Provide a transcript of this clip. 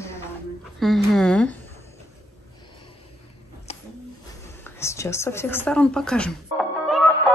Угу. Сейчас со всех сторон покажем.